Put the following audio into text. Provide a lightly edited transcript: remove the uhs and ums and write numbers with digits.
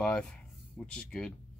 Which is good.